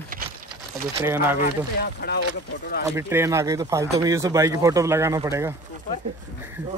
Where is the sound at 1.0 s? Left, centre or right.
Centre.